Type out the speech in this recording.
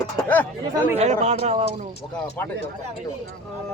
ఒక పాట చెప్తా.